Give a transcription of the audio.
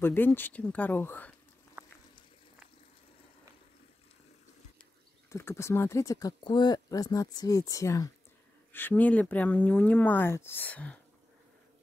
Бубенчикин горох. Только посмотрите, какое разноцветие. Шмели прям не унимаются.